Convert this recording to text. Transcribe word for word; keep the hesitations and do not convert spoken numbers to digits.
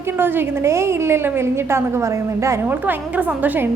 ഉണ്ടോ എന്ന് ചോദിക്കുന്നുണ്ട്. ഏയ് ഇല്ല ഇല്ല, മെലിഞ്ഞിട്ടാന്നൊക്കെ പറയുന്നുണ്ട്. അനുമോൾക്ക് ഭയങ്കര സന്തോഷം.